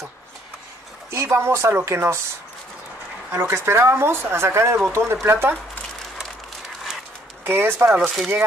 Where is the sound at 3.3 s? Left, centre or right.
Right.